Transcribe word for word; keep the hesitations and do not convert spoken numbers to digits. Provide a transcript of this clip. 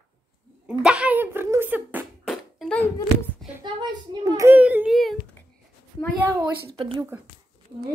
Да, я вернулся. Да, я вернулся. Так давай снимай. Блин. Моя очередь, подлюка.